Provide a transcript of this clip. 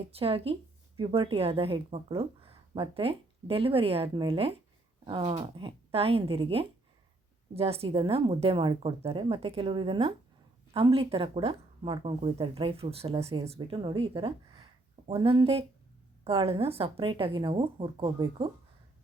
ಹೆಚ್ಚಾಗಿ ಪ್ಯೂಬರ್ಟಿ ಆದ ಹೆಣ್ಮಕ್ಳು ಮತ್ತು ಡೆಲಿವರಿ ಆದಮೇಲೆ ತಾಯಂದಿರಿಗೆ ಜಾಸ್ತಿ ಇದನ್ನು ಮುದ್ದೆ ಮಾಡಿಕೊಡ್ತಾರೆ. ಮತ್ತು ಕೆಲವರು ಇದನ್ನು ಅಂಬ್ಲಿ ಥರ ಕೂಡ ಮಾಡ್ಕೊಂಡು ಕುಡಿತಾರೆ, ಡ್ರೈ ಫ್ರೂಟ್ಸ್ ಎಲ್ಲ ಸೇರಿಸ್ಬಿಟ್ಟು. ನೋಡಿ, ಈ ಥರ ಒಂದೊಂದೇ ಕಾಳನ್ನು ಸಪ್ರೇಟಾಗಿ ನಾವು ಹುರ್ಕೋಬೇಕು.